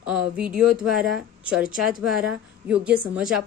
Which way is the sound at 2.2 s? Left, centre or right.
Centre.